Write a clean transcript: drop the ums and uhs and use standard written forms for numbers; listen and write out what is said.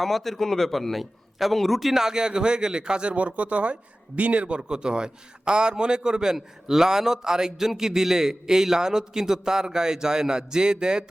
জামাতের কোনো ব্যাপার নাই। এবং রুটিন আগে আগে হয়ে গেলে কাজের বরকত হয়, দিনের বরকত হয়। আর মনে করবেন লানত আরেকজন কি দিলে এই লানত কিন্তু তার গায়ে যায় না, যে দেয়।